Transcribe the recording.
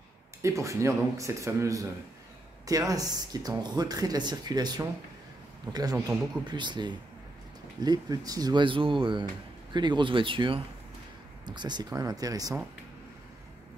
Et pour finir, donc, cette fameuse terrasse qui est en retrait de la circulation. Donc là, j'entends beaucoup plus les petits oiseaux que les grosses voitures. Donc ça, c'est quand même intéressant.